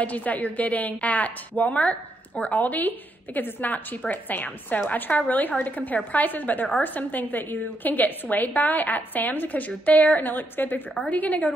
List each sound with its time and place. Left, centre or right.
0.0 s a woman's voice: left